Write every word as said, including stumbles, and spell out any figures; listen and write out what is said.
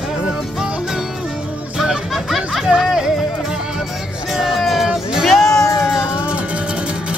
Yeah!